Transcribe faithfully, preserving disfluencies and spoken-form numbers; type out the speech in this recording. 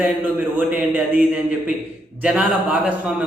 మీరు ఓటేయండి, అది ఇది అని చెప్పి జనాల భాగస్వామ్యం.